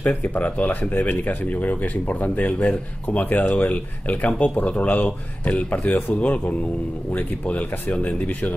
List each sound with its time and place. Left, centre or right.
0.0 s speech: left
6.1 s speech: left